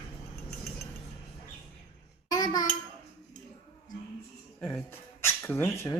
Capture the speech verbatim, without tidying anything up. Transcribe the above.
Merhaba. Evet. Kızım şimdi.